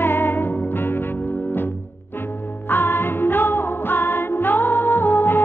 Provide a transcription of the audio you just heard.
I know, I know.